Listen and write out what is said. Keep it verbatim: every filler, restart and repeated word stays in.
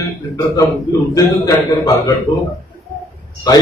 सेंटरचा उद्देशच त्या ठिकाणी बारगळतो.